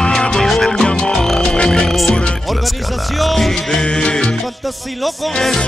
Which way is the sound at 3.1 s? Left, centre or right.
Centre.